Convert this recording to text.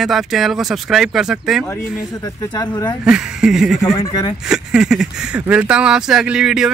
तो आप चैनल को सब्सक्राइब कर सकते हैं। और ये मेरे साथ अत्याचार हो रहा है, कमेंट करें। मिलता हूँ आपसे अगली वीडियो में।